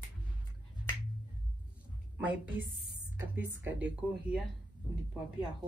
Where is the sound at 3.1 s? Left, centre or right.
Centre.